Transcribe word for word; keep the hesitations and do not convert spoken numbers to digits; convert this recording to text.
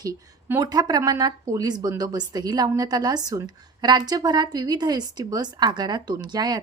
मोठ्या प्रमाणात पोलीस बंदोबस्तही लावण्यात आला असून राज्यभरात विविध S T bus आगारातून या.